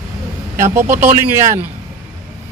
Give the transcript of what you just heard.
Yan, puputulin nyo yan.